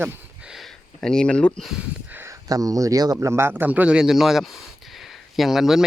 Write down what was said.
ครับ อันนี้มันรุด ทำมือเดียวกับลำบากทำต้นทุเรียนจนน้อยครับ อย่างรันเวิร์นไม่